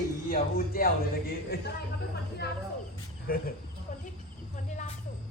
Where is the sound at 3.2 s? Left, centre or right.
Left.